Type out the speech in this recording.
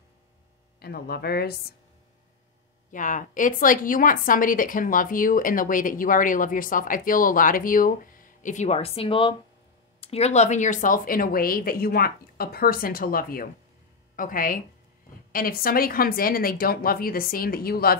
And the Lovers. Yeah, it's like you want somebody that can love you in the way that you already love yourself. I feel a lot of you, if you are single, you're loving yourself in a way that you want a person to love you, okay? And if somebody comes in and they don't love you the same that you love